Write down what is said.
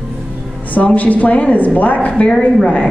The song she's playing is Blackberry Rag.